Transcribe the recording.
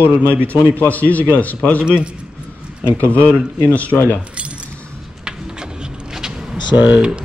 Maybe 20 plus years ago, supposedly, and converted in Australia. So